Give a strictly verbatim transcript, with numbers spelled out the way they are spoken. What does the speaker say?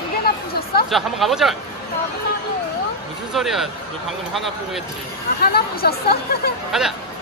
두 개나 부셨어? 자, 한번 가보자. 가보자고. 무슨 소리야? 너 방금 하나 보고 했지. 아, 하나 부셨어? 가자.